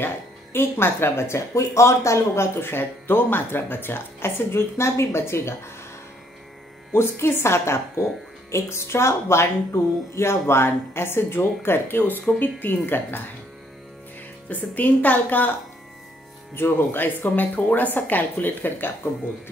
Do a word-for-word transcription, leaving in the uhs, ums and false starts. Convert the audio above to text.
एक मात्रा बचा, कोई और ताल होगा तो शायद दो मात्रा बचा, ऐसे जितना भी बचेगा उसके साथ आपको extra one two या वन ऐसे जोड़ करके उसको भी तीन करना है। जैसे तीन ताल का जो होगा, इसको मैं थोड़ा सा कैलकुलेट करके आपको बोलती हूँ।